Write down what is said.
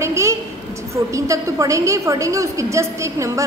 पढ़ेंगे, 14 तक तो पढ़ेंगे, उसके जस्ट एक नंबर।